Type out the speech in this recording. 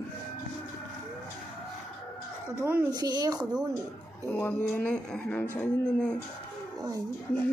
خدوني، في إيه؟ خدوني. هو بينام، إحنا مش عايزين ننام.